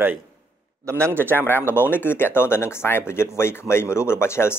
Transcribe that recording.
ដំណឹងចចាមអារាមដំបូងនេះគឺតាក់ទងទៅនឹងខ្សែប្រយុទ្ធវ័យក្មេងមួយរូបរបស់ Chelsea។